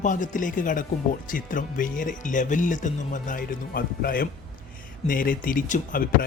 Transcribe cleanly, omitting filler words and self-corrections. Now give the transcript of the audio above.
ഭാഗത്തിലേക്ക് കടക്കുമ്പോൾ ചിത്രം വേറെ ലെവലിലെത്തുന്നുവെന്നായിരുന്നു അഭിപ്രായം. നേരെ തിരിച്ചും അഭിപ്രായം.